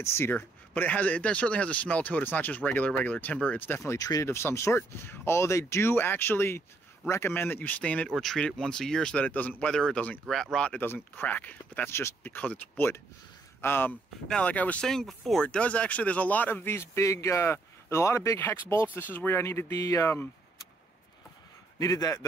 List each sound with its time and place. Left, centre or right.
0.0 s speech: left
4.0 s a man's voice: left
4.3 s a man's voice: left; by 8.1 s centre
8.1 s speech: centre
9.2 s speech: left
9.7 s speech: centre
10.2 s speech: centre
10.7 s speech: left
11.9 s speech: left
14.2 s speech: centre
14.9 s speech: centre
15.4 s a man's voice: centre; by 18.9 s left
18.9 s a man's voice: left
21.7 s a man's voice: left